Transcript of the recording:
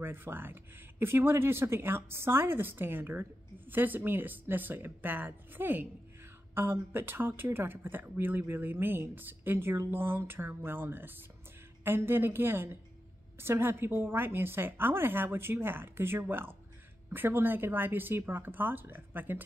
Red flag. If you want to do something outside of the standard, doesn't mean it's necessarily a bad thing. But talk to your doctor what that really, really means in your long-term wellness. And then again, sometimes people will write me and say, I want to have what you had because you're well. I'm triple negative IBC, BRCA positive. I can